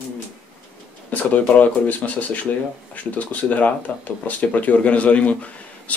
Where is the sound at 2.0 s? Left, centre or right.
Left.